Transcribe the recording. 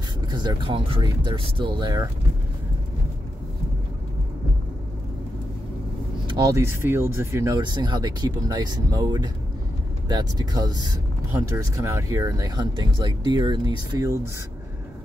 Because they're concrete, they're still there. All these fields, if you're noticing how they keep them nice and mowed, that's because hunters come out here and they hunt things like deer in these fields.